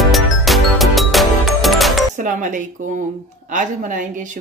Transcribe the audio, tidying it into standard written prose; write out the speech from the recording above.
अस्सलाम वालेकुम। आज हम बनाएंगे।